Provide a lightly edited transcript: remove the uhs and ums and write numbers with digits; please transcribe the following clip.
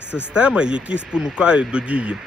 Системи, які спонукають до дії.